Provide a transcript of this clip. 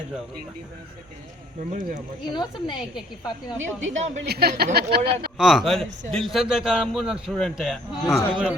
ಇನ್ನೊಂದು ಸುಮ್ಮನೆ ಏಕೆ ಫಾತಿಮಾ. ನೀವು ದಿನ ಬೆಳಿಗ್ಗೆ ಓಡಾಡ್ ಹಾಂ. ದಿಲ್ಸದ್ದ ಕಾಲಮ್ಮು ನನ್ನ ಸ್ಟೂಡೆಂಟೇ. ಇವರು.